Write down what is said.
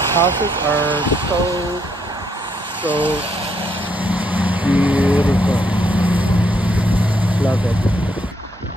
Houses are so, so beautiful. Love it.